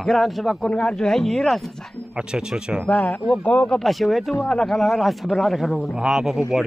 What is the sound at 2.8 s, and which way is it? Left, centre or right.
Speech, centre.